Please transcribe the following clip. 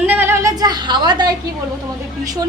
সন্ধ্যেবেলা হলে যা হাওয়া দেয় কি বলবো তোমাদের, ভীষণ।